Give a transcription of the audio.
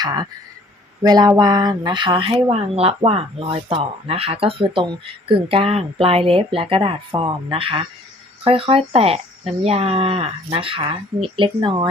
เวลาวางนะคะให้วางระหว่างรอยต่อนะคะ ก็คือตรงกึ่งกลางปลายเล็บและกระดาษฟอร์มนะคะ ค่อยๆแตะน้ำยา นะคะเล็กน้อย